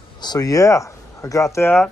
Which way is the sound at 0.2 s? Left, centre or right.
Centre.